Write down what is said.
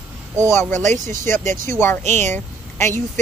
or a relationship that you are in, and you feel